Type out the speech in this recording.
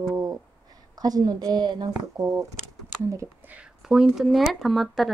カジノでなんかこう、なんだっけ、ポイントね、貯まったら。